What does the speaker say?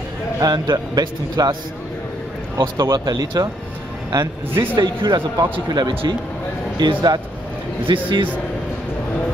And best in class horsepower per liter. And this vehicle has a particularity, is that this is